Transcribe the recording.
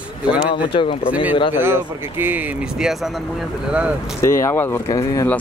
Tenemos muchos compromisos, gracias a Dios. Porque aquí mis tías andan muy aceleradas. Sí, aguas, porque sí, las